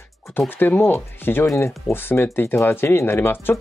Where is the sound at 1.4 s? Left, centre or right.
Left.